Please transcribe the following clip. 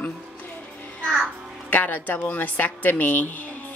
Got a double mastectomy.